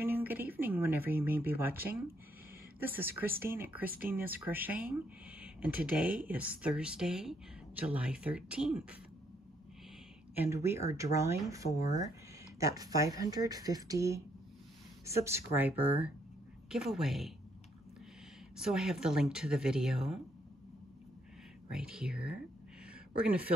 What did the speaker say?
Afternoon, good evening, whenever you may be watching. This is Christine at Christine is Crocheting, and today is Thursday, July 13th. And we are drawing for that 550 subscriber giveaway. So I have the link to the video right here. We're going to fill